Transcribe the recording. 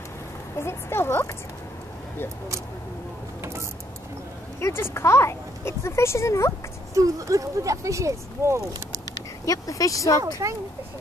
Is it still hooked? Yeah. You're just caught. The fish isn't hooked. Dude, look what that fish is. Whoa. Yep, the fish is hooked.